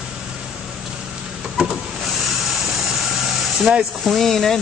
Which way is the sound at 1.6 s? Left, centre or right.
Centre.